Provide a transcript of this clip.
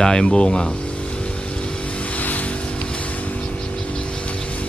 Daming bunga.